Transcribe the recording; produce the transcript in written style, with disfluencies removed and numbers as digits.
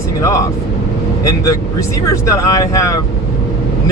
It off. And the receivers that I have